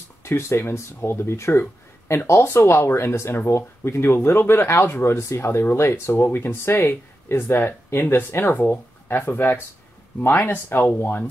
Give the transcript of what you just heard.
Two statements hold to be true. And also while we're in this interval, we can do a little bit of algebra to see how they relate. So what we can say is that in this interval, f of x minus L1